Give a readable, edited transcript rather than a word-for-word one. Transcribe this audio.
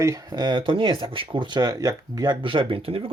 To nie jest jakoś, kurczę, jak grzebień. To nie wygląda.